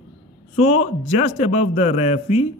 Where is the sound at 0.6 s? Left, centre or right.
Left.